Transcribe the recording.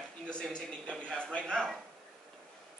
In the same technique that we have right now.